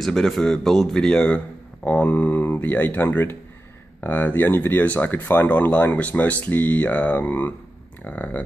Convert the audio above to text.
Is a bit of a build video on the 800. The only videos I could find online was mostly